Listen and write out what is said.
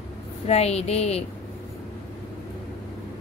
Friday.